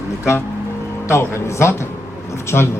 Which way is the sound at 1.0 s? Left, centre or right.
Left.